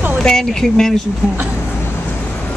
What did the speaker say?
Bandicoot Management Plan.